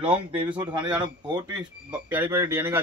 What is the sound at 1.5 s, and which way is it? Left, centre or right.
Speech, centre.